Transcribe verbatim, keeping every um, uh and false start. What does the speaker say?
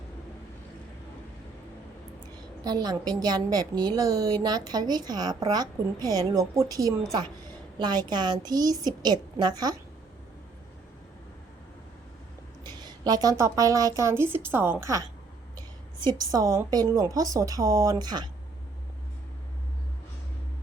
ด้านหลังเป็นยันแบบนี้เลยนะคะพี่ขาพระขุนแผนหลวงปู่ทิมจ้ะ รายการที่สิบเอ็ดนะคะ รายการต่อไปรายการที่สิบสองค่ะ สิบสองเป็นหลวงพ่อโสธรค่ะ